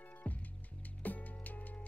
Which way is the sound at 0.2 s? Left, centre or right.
Left.